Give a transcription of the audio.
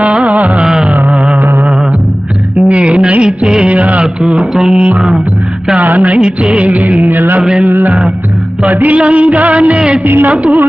నేనైతే ఆకు కొమ్మ, తానైతే వెన్నెల వెల్ల, పదిలంగా నేసిన.